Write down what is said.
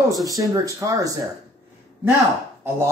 Of Cindric's car is there. Now, a lot.